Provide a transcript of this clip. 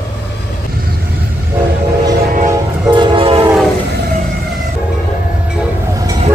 (no speech)